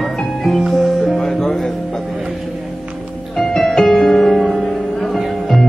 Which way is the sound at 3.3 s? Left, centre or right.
Centre.